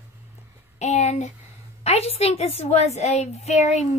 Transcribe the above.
And I just think this was a very